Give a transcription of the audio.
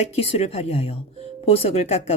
기술을 발휘하여 보석을 깎아.